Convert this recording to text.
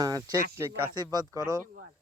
ঠিক ঠিক, আশীর্বাদ করো।